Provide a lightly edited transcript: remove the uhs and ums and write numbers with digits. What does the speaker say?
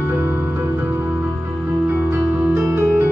(no speech)